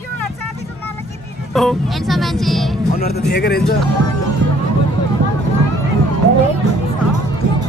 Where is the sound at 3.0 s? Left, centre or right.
Left.